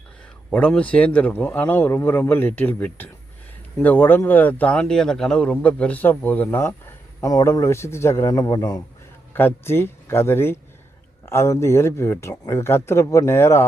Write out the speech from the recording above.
உடம்பு சேர்ந்துருக்கும், ஆனால் ரொம்ப ரொம்ப லிட்டில் பிட். இந்த உடம்பை தாண்டி அந்த கனவு ரொம்ப பெருசாக போகுதுன்னா நம்ம உடம்புல விசுத்தி சக்கரம் என்ன பண்ணும்? கத்தி கதறி அதை வந்து எழுப்பி விட்டுரும். இது கத்துறப்ப நேராக.